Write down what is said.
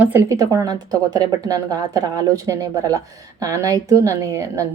Selfie ತೊಗೊಳೋಣ ಅಂತ ತೊಗೋತಾರೆ. But ನನಗೆ ಆ ಥರ ಆಲೋಚನೆನೇ ಬರಲ್ಲ. ನಾನಾಯಿತು, ನಾನು.